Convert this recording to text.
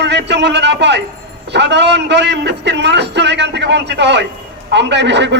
ন্যায্য মূল্য না পায়, সাধারণ গরিব মিসকিন মানুষ যেন এখান থেকে বঞ্চিত হয়, আমরা এই বিষয়গুলো।